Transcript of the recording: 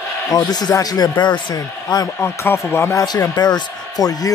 Oh, this is actually embarrassing. I'm uncomfortable. I'm actually embarrassed for you.